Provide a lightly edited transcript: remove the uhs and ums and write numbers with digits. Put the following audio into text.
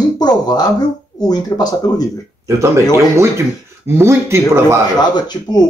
Improvável o Inter passar pelo River. Eu também. Muito, muito improvável. Eu achava, tipo,